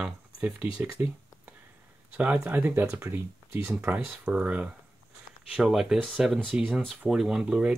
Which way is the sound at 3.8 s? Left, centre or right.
Centre.